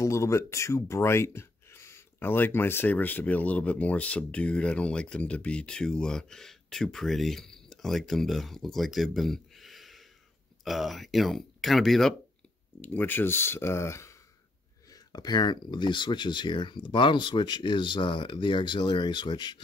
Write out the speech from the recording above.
A little bit too bright. I like my sabers to be a little bit more subdued. I don't like them to be too pretty. I like them to look like they've been, you know, kind of beat up, which is apparent with these switches here. The bottom switch is the auxiliary switch.